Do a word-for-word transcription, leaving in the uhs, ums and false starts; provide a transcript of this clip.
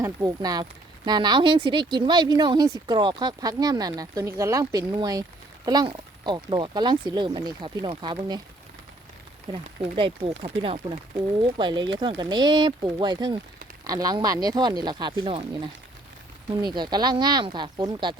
หันปลูกหนาหน้าหนาวแห้งสิได้กินไว้พี่น้องแห้งสิกรอบคักพักย่ำนั่นนะตัวนี้กำลังเป็นหน่วยกำลังออกดอกกำลังสิเริ่มอันนี้ค่ะ พี่น้องคะเบิ่งเนี่ย พุ่นนะปลูกได้ปลูกค่ะพี่น้องพุ่นนะปลูกไว้เลยยายท่อนก็เน่ปลูกไว้ทั้งอันหลังบ้านยายท่อนนี่แหละค่ะ พี่น้องนี่นะ นู่นนี่ก็กำลังงามค่ะฝนก็